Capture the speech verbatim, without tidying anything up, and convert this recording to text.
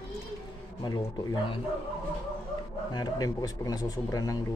Maluto yung ano. Mahirap din po kasi pag nasusobra ng luto.